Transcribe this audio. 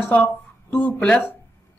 Of 2 plus.